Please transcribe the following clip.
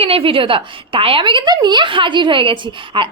Video দাও, তাই আমি কিন্তু নিয়ে হাজির হয়ে গেছি। আর